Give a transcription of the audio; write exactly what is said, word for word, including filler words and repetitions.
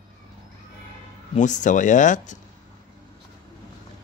مستويات.